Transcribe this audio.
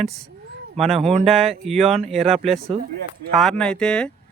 Friends, మన Honda Ian ఎరా plus horn అయితే.